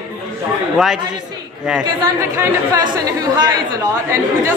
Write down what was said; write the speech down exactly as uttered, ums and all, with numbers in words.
Why did you... Yeah. Because I'm the kind of person who hides a lot and who doesn't.